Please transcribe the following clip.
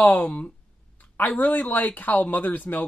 I really like how Mother's Milk